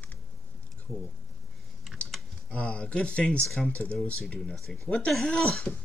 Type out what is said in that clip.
Cool. Good things come to those who do nothing. What the hell?